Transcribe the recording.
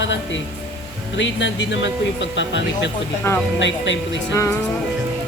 Warranty, free na din naman po yung pagpaparepair po dito. Ah, okay. Lifetime free services po siya.